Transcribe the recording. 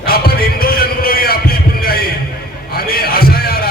आपण हिंदू जन्मलो ही आपली पुण्याई आणि अशा या.